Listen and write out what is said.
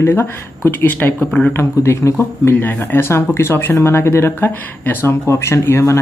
मिलेगा, कुछ इस टाइप का प्रोडक्ट हमको देखने को मिल जाएगा। ऐसा हमको किस ऑप्शन में बना के दे रखा है, ऐसा हमको ऑप्शन ए में बना।